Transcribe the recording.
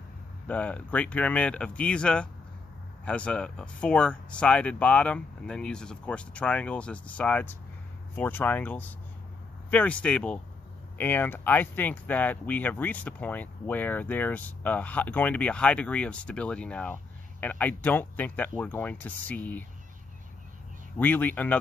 The Great Pyramid of Giza has a four-sided bottom and then uses, of course, the triangles as the sides, four triangles. Very stable. And I think that we have reached a point where there's going to be a high degree of stability now. And I don't think that we're going to see really another